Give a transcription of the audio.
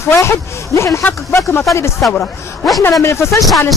واحد ان إحنا نحقق باقي مطالب الثورة، وإحنا ما بننفصلش عن.